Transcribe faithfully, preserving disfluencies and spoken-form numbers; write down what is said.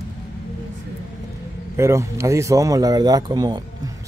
Pero así somos, la verdad, como...